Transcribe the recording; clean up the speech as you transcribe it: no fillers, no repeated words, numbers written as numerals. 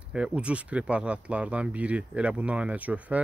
Ucuz preparatlardan biri elə bu nanə cövhərdir.